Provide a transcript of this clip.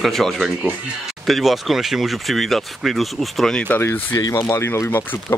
Pokračovat až venku. Teď vás konečně můžu přivítat v klidu z Ustroní tady s jejíma malinovýma křupkama.